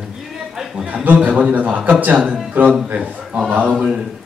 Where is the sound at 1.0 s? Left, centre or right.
Right.